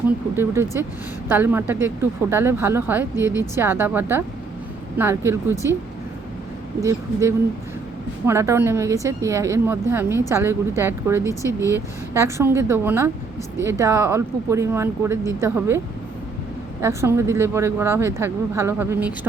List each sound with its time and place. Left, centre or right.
0.3 s a woman's voice: centre
6.8 s a woman's voice: centre
16.8 s a woman's voice: centre